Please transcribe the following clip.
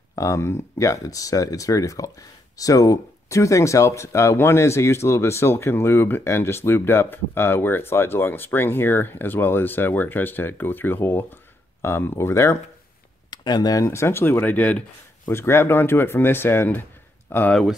Yeah, it's very difficult. So two things helped. One is I used a little bit of silicone lube and just lubed up where it slides along the spring here, as well as where it tries to go through the hole over there. And then essentially what I did was grabbed onto it from this end with